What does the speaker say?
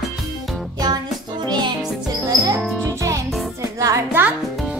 Yani Suriye hamsterları cüce hamsterlardan.